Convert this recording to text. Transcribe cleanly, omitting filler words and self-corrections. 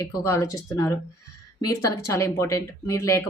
ఎక్కువగా ఆలోచిస్తున్నారు. మీరు తనకు చాలా ఇంపార్టెంట్. మీరు లేక.